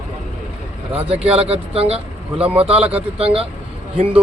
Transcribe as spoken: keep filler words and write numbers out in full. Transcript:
రాజకీయాలకు అతీతంగా, కుల మతాలకు అతీతంగా, హిందూ.